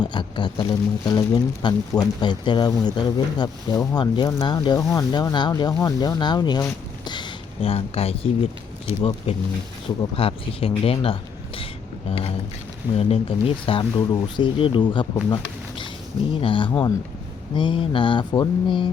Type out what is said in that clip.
อากาศแต่ละมื้อแต่ละเว็นผันผวนไปแต่ละมื้อแต่ละเว็นครับ เดี๋ยวร้อนเดี๋ยวหนาว เดี๋ยวร้อนเดี๋ยวหนาว เดี๋ยวร้อนเดี๋ยวหนาวนี่ครับ ร่างกายชีวิตสิบ่เป็นสุขภาพที่แข็งแรงเนาะ มื้อหนึ่งก็มีสามฤดูสี่ฤดูครับผมเนาะ มีหน้าร้อนแหน่ หน้าฝนแหน่